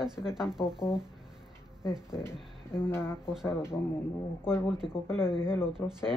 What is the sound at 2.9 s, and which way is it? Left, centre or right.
Speech, centre.